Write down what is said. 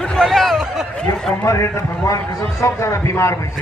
यो कम्मर हेर्दा भगवान कसम सबजना बिमार भइसक्यो।